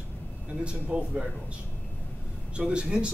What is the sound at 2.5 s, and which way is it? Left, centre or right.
Speech, right.